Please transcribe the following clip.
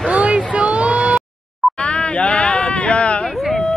Uy, so! Yan.